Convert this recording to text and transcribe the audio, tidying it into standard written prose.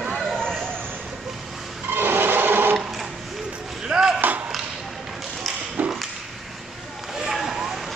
Get it out!